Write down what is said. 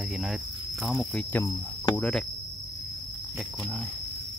Thì nó có một cái chùm củ đỡ đặt của nó này.